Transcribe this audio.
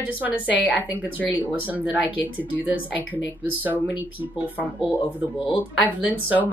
I just want to say I think it's really awesome that I get to do this and connect with so many people from all over the world. I've learned so